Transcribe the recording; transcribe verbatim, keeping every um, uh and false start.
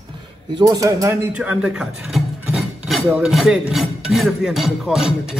There's also no need to undercut, because they'll embed beautifully into the casting material.